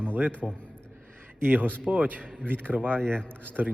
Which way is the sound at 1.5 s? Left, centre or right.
Right.